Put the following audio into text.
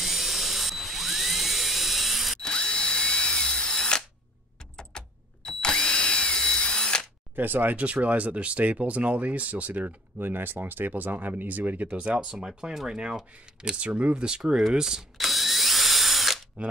Okay, so I just realized that there's staples in all these. You'll see they're really nice long staples. I don't have an easy way to get those out. So my plan right now is to remove the screws, and then